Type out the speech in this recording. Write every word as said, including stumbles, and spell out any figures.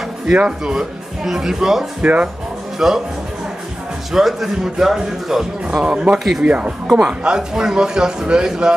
Ja. Door. Vier diepant. Ja. Zo. De zwarte die moet daar in dit gat. Oh, makkie voor jou. Kom maar. Uitvoering mag je achterwege laten.